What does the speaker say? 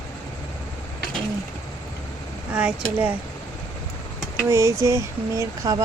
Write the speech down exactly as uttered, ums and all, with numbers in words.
আয়, চলে আয়। তো এই যে মেয়ের খাবার।